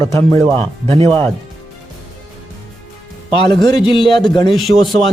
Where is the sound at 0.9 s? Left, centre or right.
Right.